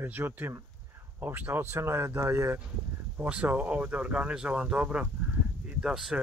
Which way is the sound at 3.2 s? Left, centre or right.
Right.